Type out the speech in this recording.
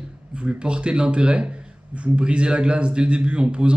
Vous lui portez de l'intérêt, vous brisez la glace dès le début en posant